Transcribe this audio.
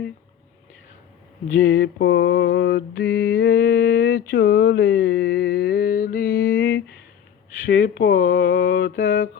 যে পথ দিয়ে চলে এলি সে পথ।